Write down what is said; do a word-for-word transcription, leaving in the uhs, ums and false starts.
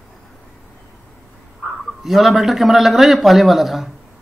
ये वाला better camera लग रहा है या पहले वाला था?